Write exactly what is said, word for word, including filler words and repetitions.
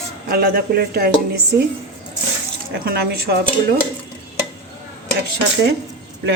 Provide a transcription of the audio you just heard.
আলাদা করে টাইনে নিছি। এখন আমি সবগুলো একসাথে।